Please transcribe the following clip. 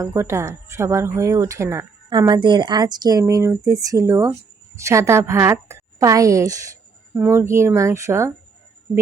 ভাগ্যটা সবার হয়ে ওঠে না। আমাদের আজকের মেনুতে ছিল সাদা ভাত, পায়েস, মুরগির মাংস।